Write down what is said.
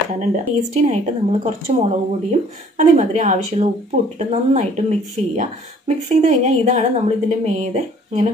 ടേസ്റ്റിനായിട്ട് നമ്മൾ കുറച്ച് മുളക് പൊടിയും അതേമാതിരി ആവശ്യമുള്ള ഉപ്പ് ഇട്ടിട്ട് നന്നായിട്ട് മിക്സ് ചെയ്യുക. മിക്സ് ചെയ്ത് കഴിഞ്ഞാൽ ഇതാണ് നമ്മളിതിന്റെ മേതെ ഇങ്ങനെ.